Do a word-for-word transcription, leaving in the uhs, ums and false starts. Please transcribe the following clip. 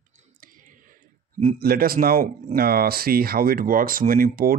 Let us now uh, see how it works when you pour.